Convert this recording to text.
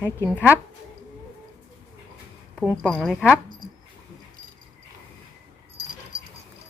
ให้กินครับ พุงป่องเลยครับ